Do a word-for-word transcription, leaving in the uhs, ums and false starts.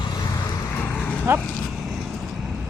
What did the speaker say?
Hop.